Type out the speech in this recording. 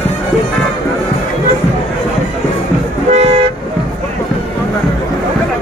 (no speech)